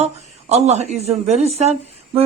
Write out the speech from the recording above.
Allah izin verirsen.